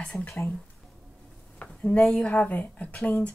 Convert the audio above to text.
Nice and clean. And there you have it, a cleaned